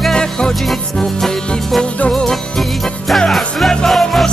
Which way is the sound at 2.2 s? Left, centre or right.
Centre.